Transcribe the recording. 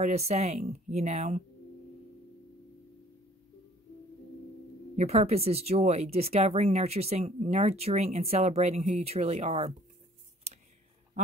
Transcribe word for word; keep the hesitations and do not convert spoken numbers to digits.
Is saying, you know. Your purpose is joy, discovering, nurturing, nurturing, and celebrating who you truly are.